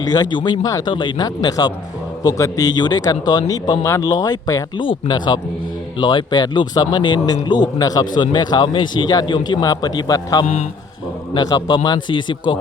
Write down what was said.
เหลืออยู่ไม่มากเท่าไหร่นักนะครับ ปกติอยู่ด้วยกันตอนนี้ประมาณ108รูปนะครับ108รูปสามเณร1รูปนะครับ ส่วนแม่ขาวแม่ชีญาติโยมที่มาปฏิบัติธรรม นะครับ ประมาณ40กว่า